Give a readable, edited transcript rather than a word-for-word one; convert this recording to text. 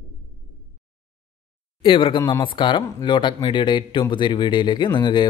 ഏവർക്കും നമസ്കാരം. ലോടെക് മീഡിയയുടെ ഏറ്റവും പുതിയൊരു വീഡിയോയിലേക്ക് നിങ്ങൾക്ക്